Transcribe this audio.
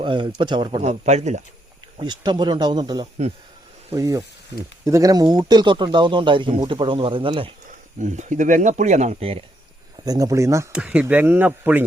ഇപ്പൊ ചവർപ്പുണ്ട്. പഴുത്തില്ല. ഇഷ്ടം പോലെ ഉണ്ടാവുന്നുണ്ടല്ലോ. അയ്യോ, ഇതിങ്ങനെ മൂട്ടിൽ തൊട്ടുണ്ടാവുന്നോണ്ടായിരിക്കും മൂട്ടിപ്പഴം എന്ന് പറയുന്നല്ലേ? ഇത് വെങ്ങപ്പുളി എന്നാണ് പേര്. വെങ്ങപ്പുളി എന്നാ? വെങ്ങപ്പുളി.